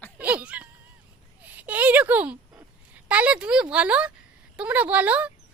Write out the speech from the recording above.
এইরকম। তাহলে তুমি বলো, তোমরা বলো।